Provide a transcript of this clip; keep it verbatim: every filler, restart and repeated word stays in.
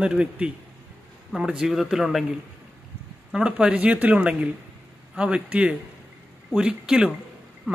ഒരു വ്യക്തി നമ്മുടെ ജീവിതത്തിലുണ്ടെങ്കിൽ, നമ്മുടെ പരിചയത്തിലുണ്ടെങ്കിൽ ആ വ്യക്തിയെ ഒരിക്കലും.